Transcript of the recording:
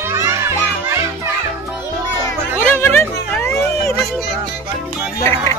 Udah bener.